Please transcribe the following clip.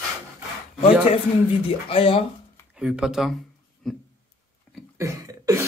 Heute öffnen wir die Eier. Harry Potter.